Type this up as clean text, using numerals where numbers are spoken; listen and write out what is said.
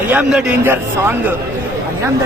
I am the danger song, I am the.